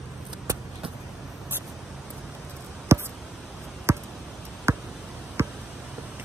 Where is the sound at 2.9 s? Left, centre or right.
Right.